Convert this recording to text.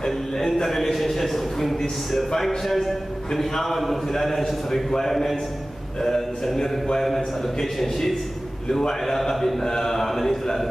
ال interrelationships between these functions بنحاول من خلالها نشوف ال requirements، نسميه requirements allocation sheets، اللي هو علاقة بين عملية.